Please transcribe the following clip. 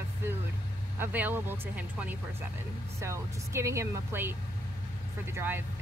Food available to him 24/7. So just giving him a plate for the drive.